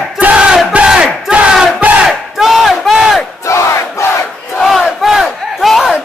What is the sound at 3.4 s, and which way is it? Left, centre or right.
Crowd, left.